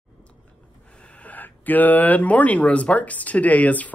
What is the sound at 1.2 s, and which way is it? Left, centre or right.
Speech, left.